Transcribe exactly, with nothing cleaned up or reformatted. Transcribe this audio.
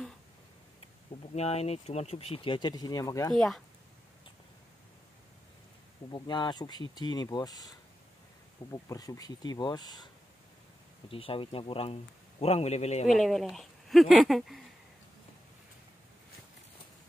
Pupuknya ini cuma subsidi aja di sini ya, Mak ya. Iya. Pupuknya subsidi nih, Bos. Pupuk bersubsidi, Bos. Jadi sawitnya kurang kurang wele-wele ya, Mak. Wele-wele. Ya.